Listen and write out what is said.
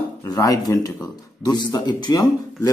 right ventricle. This is the atrium.